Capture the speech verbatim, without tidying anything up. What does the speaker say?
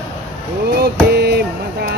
Oke, mantap.